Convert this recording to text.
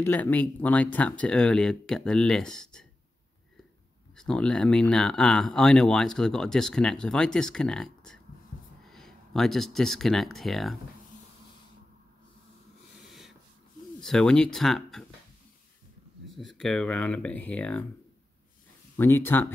Let me, when I tapped it earlier, get the list. It's not letting me now. Ah, I know why. It's because I've got to disconnect. So if I disconnect, I just disconnect here. So when you tap, let's just go around a bit here. When you tap